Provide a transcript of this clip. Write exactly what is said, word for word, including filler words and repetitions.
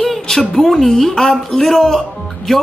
Chabuni, um, little.